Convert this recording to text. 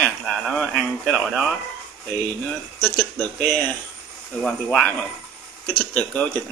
Là nó ăn cái loại đó thì nó kích thích được cái cơ quan tiêu hóa rồi, kích thích được cái quá trình.